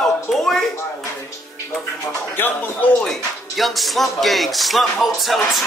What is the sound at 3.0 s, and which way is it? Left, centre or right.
Speech, centre.